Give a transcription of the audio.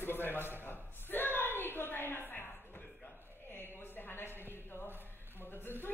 過ごされましたか？質問に答えなさい。そうですか。こうして話してみると、もっとずっと。